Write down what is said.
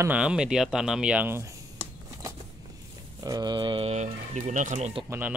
Media tanam yang digunakan untuk menanam.